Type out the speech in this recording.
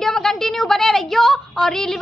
में कंटिन्यू बने रहियो और रील।